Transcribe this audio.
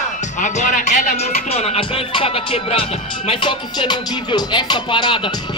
Agora ela é monstrona, a gangsta da quebrada. Mas só que cê não viveu essa parada.